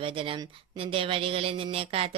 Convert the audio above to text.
വചനം. നിന്റെ വഴികളിൽ നിന്നെ കാത്തു.